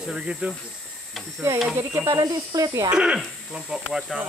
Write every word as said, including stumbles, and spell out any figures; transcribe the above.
Begitu. Ya, ya, jadi kita nanti split ya. Kelompok wartawan.